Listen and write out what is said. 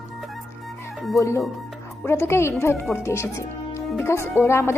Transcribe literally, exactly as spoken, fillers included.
বলল, ওরা তোকে ইনভাইট করতে এসেছে, because ওরা আমাদের।